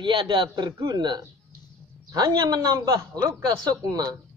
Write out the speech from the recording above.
Tiada berguna, hanya menambah luka sukma.